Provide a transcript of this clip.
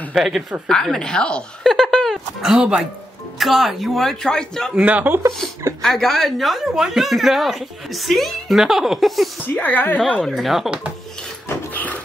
Begging for forgiveness. I'm in hell. Oh my God, you want to try some? No. I got another one. Look, No. See? No. See, I got another. No, no.